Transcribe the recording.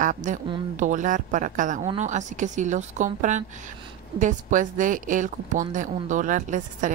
De $1 para cada uno, así que si los compran después del cupón de $1 les estaría